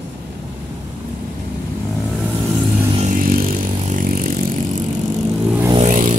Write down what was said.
(no speech)